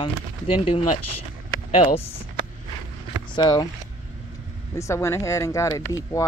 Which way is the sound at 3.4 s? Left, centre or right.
Centre.